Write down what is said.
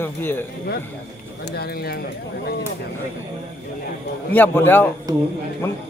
พี่ เงียบหมดแล้ว มัน